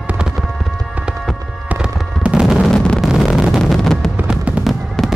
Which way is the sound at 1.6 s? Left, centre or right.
Centre.